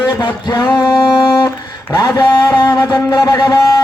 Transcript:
పద్యం రాజా రామచంద్ర భగవాన్.